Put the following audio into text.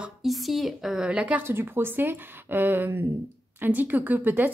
Ici, la carte du procès indique que peut-être